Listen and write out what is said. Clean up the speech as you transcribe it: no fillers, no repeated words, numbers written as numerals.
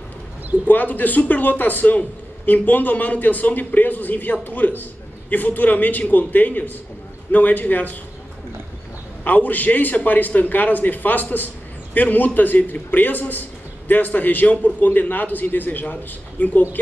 O quadro de superlotação, impondo a manutenção de presos em viaturas e futuramente em contêineres, não é diverso. Há urgência para estancar as nefastas permutas entre presas desta região por condenados indesejados em qualquer